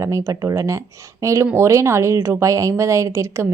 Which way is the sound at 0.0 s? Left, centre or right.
Right.